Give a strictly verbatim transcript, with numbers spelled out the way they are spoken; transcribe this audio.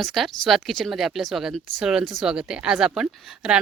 नमस्कार, स्वाद किचनमध्ये आपल्या स्वागत सर्वांचं स्वागत आहे. आज आपण रान.